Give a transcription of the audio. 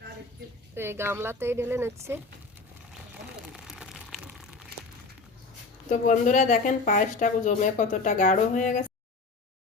তো এই গামলাতেই ঢেলে নিচ্ছি। তো বন্ধুরা দেখেন পায়েসটা জমে কতটা গাঢ় হয়ে গেছে।